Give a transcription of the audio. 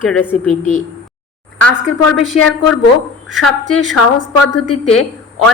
রেসিপিটি। আজকের পর্বে শেয়ার করব সবচেয়ে সহজ পদ্ধতিতে।